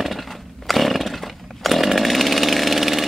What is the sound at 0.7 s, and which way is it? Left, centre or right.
Chainsaw, centre.